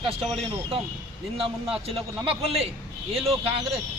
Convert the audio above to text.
కష్టపడిన నిన్న మొన్న చిలకు నమ్మకుంది వీళ్ళు కాంగ్రెస్.